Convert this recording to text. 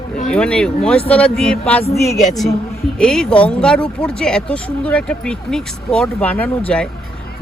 মানে মহেশতলা দিয়ে পাশ দিয়ে গেছে। এই গঙ্গার উপর যে এত সুন্দর একটা পিকনিক স্পট বানানো যায়।